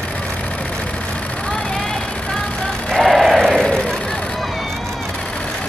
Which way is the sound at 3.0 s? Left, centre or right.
Centre.